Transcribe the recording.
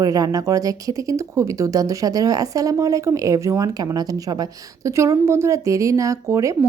রান্না করা যায়, খেতে কিন্তু খুবই দুর্দান্ত স্বাদের হয়। আসসালামু আলাইকুম এভরিওয়ান, কেমন আছেন সবাই? তো চলুন বন্ধুরা, দেরি না করে।